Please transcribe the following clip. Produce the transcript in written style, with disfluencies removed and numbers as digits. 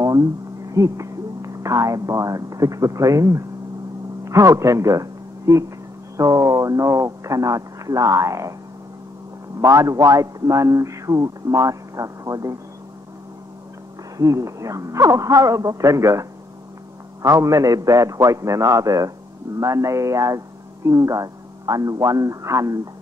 On fix Skybird. Fix the plane? How, Tenga? Fix so no cannot fly. Bad white man shoot master for this. Kill him. How horrible. Tenga, how many bad white men are there? Many as fingers on one hand.